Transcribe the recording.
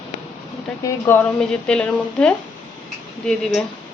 এটাকে গরমে যে তেলের মধ্যে দিয়ে দিবে।